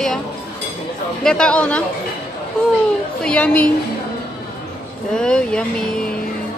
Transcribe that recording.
Yeah. Later on, ah. Ooh, so yummy. So yummy.